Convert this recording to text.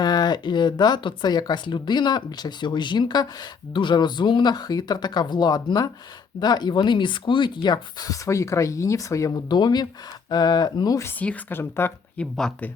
Да, то це якась людина, більше всього жінка, дуже розумна, хитра, така владна. Да, і вони мізкують, як в своїй країні, в своєму домі, ну, всіх, скажімо так, їбати.